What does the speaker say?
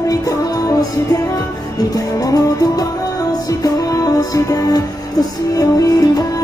り越して歌を通し越して年老いる。